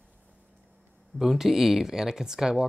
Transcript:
Boonta Eve, Anakin Skywalker.